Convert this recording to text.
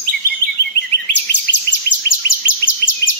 (no speech)